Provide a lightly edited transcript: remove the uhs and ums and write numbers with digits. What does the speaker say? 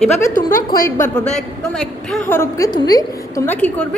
এভাবে তোমরা কয়েকবার পড়বে, একদম একটা হরফকে তোমরা কি করবে?